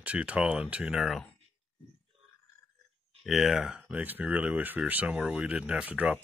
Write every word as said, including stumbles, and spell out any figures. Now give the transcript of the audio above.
Too tall and too narrow. Yeah, makes me really wish we were somewhere we didn't have to drop.